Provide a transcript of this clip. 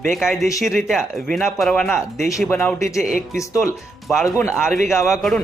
बेकायदेशीररित्या विनापरवाना देशी बनावटीचे एक पिस्तूल बाळगून आर्वी गावाकडून.